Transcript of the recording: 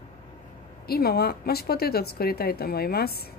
今はマッシュポテトを作りたいと思います。